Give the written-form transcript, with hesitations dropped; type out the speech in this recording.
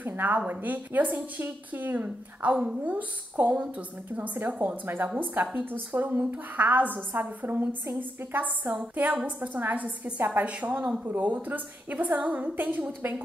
Final ali, e eu senti que alguns contos, que não seriam contos, mas alguns capítulos foram muito rasos, sabe? Foram muito sem explicação. Tem alguns personagens que se apaixonam por outros e você não entende muito bem.